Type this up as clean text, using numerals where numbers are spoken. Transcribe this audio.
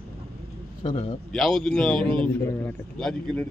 Sir, ಯಾವುದನ್ನ ಅವರು logical.